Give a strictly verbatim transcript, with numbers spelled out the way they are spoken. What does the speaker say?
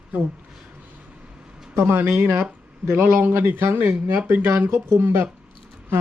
ประมาณนี้นะครับ เดี๋ยวเราลองกันอีกครั้งหนึ่งนะครับ เป็นการควบคุมแบบ